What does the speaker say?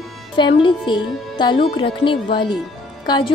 Family से ताल्लुक़ रखने वाली काजोल।